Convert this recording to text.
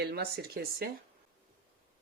Elma sirkesi.